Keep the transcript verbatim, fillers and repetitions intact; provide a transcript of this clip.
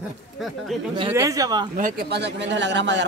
Qué coincidencia, va. No es el que pasa comiendo la grama de